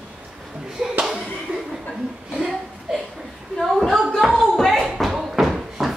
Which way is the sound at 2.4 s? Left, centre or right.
Centre.